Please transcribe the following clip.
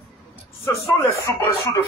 Ce sont les soubresauts de